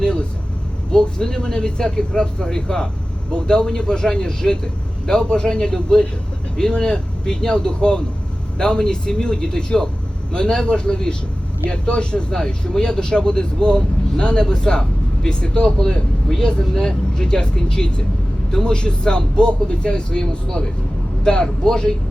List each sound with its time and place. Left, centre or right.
0.0 s vehicle: left
0.9 s a man's voice: left